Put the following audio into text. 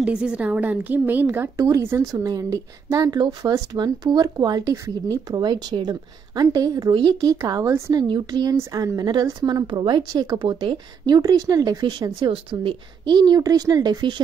Disease రావడానికి మెయిన్గా 2 reasons ఉన్నాయండి. దాంట్లో first one poor quality ఫీడ్ని provide చేయడం. అంటే రొయ్యకి కావాల్సిన nutrients and minerals మనం ప్రొవైడ్ చేయకపోతే న్యూట్రిషనల్ డెఫిషియన్సీ వస్తుంది. ఈ న్యూట్రిషనల్ డెఫిషియన్సీ